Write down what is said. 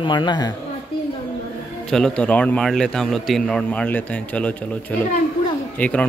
मारना है? हाँ, 3 राउंड मारना है। चलो तो राउंड मार लेते हैं हम लोग, 3 राउंड मार लेते हैं। चलो चलो चलो, एक राउंड।